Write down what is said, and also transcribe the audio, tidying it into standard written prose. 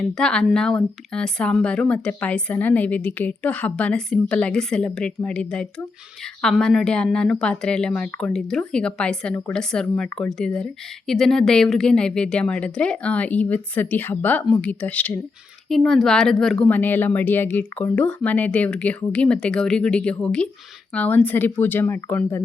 ಅಂತ ಅನ್ನ, ಒಂದು ಸಾಂಬಾರು ಮತ್ತು ಪಾಯಸನ ನೈವೇದ್ಯಕ್ಕೆ ಇಟ್ಟು ಹಬ್ಬನ ಸಿಂಪಲ್ಲಾಗಿ ಸೆಲೆಬ್ರೇಟ್ ಮಾಡಿದ್ದಾಯಿತು. ಅಮ್ಮ ನೋಡಿ ಅನ್ನನೂ ಪಾತ್ರೆಯಲ್ಲೇ ಮಾಡ್ಕೊಂಡಿದ್ರು, ಈಗ ಪಾಯಸನೂ ಕೂಡ ಸರ್ವ್ ಮಾಡ್ಕೊಳ್ತಿದ್ದಾರೆ. ಇದನ್ನು ದೇವ್ರಿಗೆ ನೈವೇದ್ಯ ಮಾಡಿದ್ರೆ ಇವತ್ತು ಸತಿ ಹಬ್ಬ ಮುಗೀತು ಅಷ್ಟೇ. ಇನ್ನೊಂದು ವಾರದವರೆಗೂ ಮನೆಯೆಲ್ಲ ಮಡಿಯಾಗಿ ಇಟ್ಕೊಂಡು ಮನೆ ದೇವ್ರಿಗೆ ಹೋಗಿ ಮತ್ತು ಗೌರಿ ಗುಡಿಗೆ ಹೋಗಿ ಒಂದು ಸರಿ ಪೂಜೆ ಮಾಡ್ಕೊಂಡು ಬಂದು.